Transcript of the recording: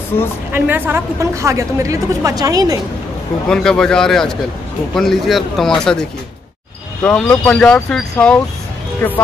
Shoes. And मेरा सारा coupon खा गया, तो मेरे लिए तो कुछ बचा ही नहीं। कूपन का बाजार है आजकल, कूपन लीजिए और तमाशा देखिए। तो हम लोग पंजाब स्वीट्स हाउस के।